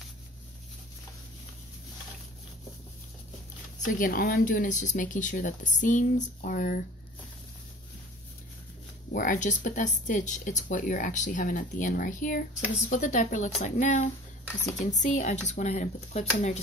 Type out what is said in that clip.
So again, all I'm doing is just making sure that the seams are where I just put that stitch, it's what you're actually having at the end right here. So this is what the diaper looks like now. As you can see, I just went ahead and put the clips in there just